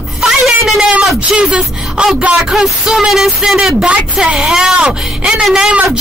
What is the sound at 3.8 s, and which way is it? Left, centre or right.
Speech, centre.